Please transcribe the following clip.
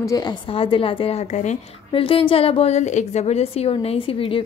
मुझे एहसास दिलाते रहा करें। मिलते हैं इंशाअल्लाह बहुत जल्द एक ज़बरदस्ती और नई सी वीडियो।